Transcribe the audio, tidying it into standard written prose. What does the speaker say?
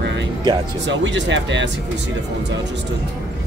Gotcha. So we just have to ask if we see the phones out just to.